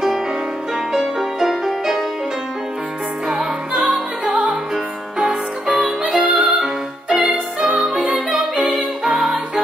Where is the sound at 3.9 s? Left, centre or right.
Right.